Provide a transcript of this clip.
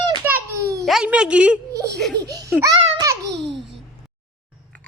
এই Maggi. Maggi.